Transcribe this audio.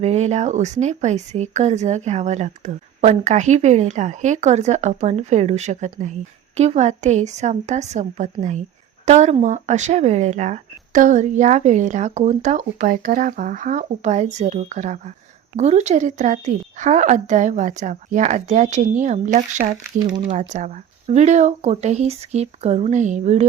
वेळेला उसने पैसे कर्ज घ्यावं लागतं, पण काही वेळेला हे कर्ज आपण फेडू शकत नाही किंवा ते संपता संपत नाही. तर मग अशा वेळेला तर या वेळेला कोणता उपाय करावा? हा उपाय जरूर करावा. गुरुचरित्रातील हा अध्याय वाचावा. या अध्यायाचे नियम लक्षात घेऊन वाचावा. व्हिडिओ कुठेही स्किप करू नये. व्हिडिओ.